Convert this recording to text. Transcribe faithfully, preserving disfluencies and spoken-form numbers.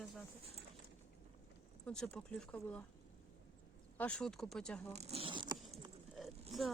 В'язати. Оце поклівка була. Аж вудку потягло.